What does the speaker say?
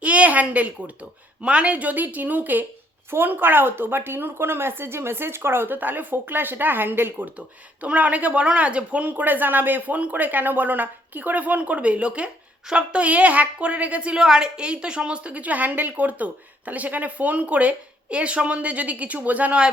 এ handle করতো। মানে যদি টিনুকে ফোন করা হতো বা টিনুর কোনো মেসেজ করা হতো, তাহলে ফোকলা সেটা হ্যান্ডেল করতো। তোমরা অনেকে বলো না যে ফোন করে জানাবে, ফোন করে কেন বলো না? কি করে ফোন করবে লোকে? সব তো এ হ্যাক করে রেখেছিল, আর এই তো সমস্ত কিছু হ্যান্ডেল করতো। তাহলে সেখানে ফোন করে এর সম্বন্ধে যদি কিছু বোঝানো হয়।